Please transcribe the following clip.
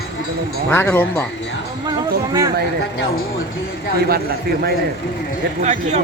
มหากระถมบ่ มันถมที่ใหม่เลย ที่วัดล่ะซื้อใหม่เลยเฮ็ดบุญ